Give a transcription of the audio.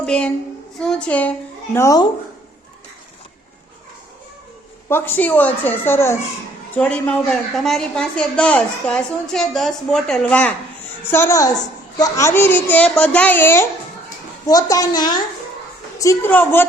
બેન, શું છે? 9 પક્ષીઓ છે. સરસ. જોડીમાં ઉભા. તમારી પાસે 10, તો આ શું છે? 10 બોટલ. વાહ, સરસ. તો આવી રીતે બધાએ પોતાના ચિત્રો.